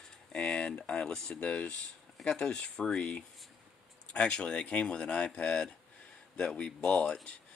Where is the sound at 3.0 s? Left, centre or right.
Left.